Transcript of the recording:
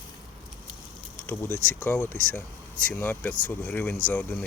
Хто буде цікавитися, ціна 500 гривень за одиницю.